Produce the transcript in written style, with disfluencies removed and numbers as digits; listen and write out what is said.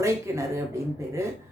கிணறு அப்படின்னு பேர்.